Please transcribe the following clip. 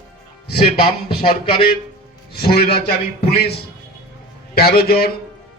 সে বাম সরকারের স্বৈরাচারী পুলিশ 13 জন।